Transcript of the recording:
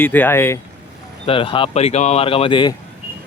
इथे आहे. तर हा परिक्रमा मार्गामध्ये.